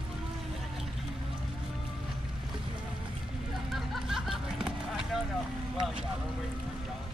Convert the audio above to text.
No. Well, yeah, we're waiting for John.